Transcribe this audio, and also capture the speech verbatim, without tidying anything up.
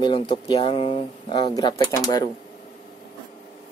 Untuk yang uh, Graphtec yang baru.